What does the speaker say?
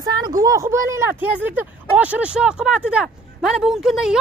Narsani guvohi bo'linglar, tezlikni oshirishi oqibatida mana bugungi kunda.